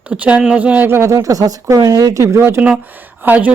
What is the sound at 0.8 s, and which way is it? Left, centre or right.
Speech, right.